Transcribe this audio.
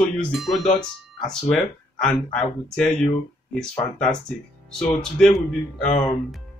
Use the product as well, and I will tell you it's fantastic. So today we'll be